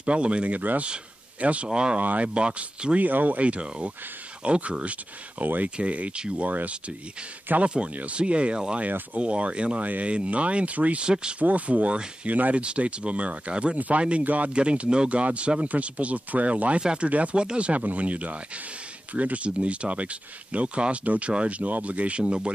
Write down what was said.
Spell the mailing address, SRI, Box 3080, Oakhurst, Oakhurst, California, California, 93644, United States of America. I've written Finding God, Getting to Know God, 7 Principles of Prayer, Life After Death, What Does Happen When You Die? If you're interested in these topics, no cost, no charge, no obligation, nobody.